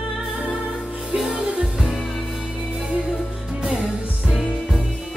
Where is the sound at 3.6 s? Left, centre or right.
Centre.